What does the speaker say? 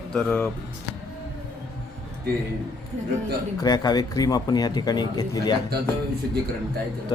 तर ते रक्त क्रॅक हवे क्रीम आपण या ठिकाणी घेतलेली आहे. रक्ताचं शुद्धीकरण काय त्याला?